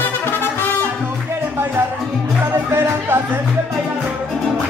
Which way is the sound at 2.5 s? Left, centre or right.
Right.